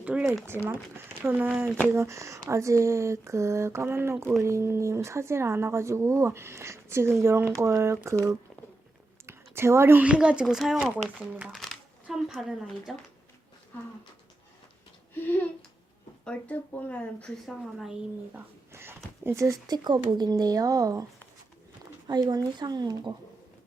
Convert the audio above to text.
뚫려 있지만 저는 지금 아직 그 까만 너구리님 사질 않아가지고 지금 이런 걸 그 재활용해가지고 사용하고 있습니다. 참 바른 아이죠? 아. 얼뜻 보면 불쌍한 아이입니다. 인스 스티커북인데요. 아, 이건 이상한 거.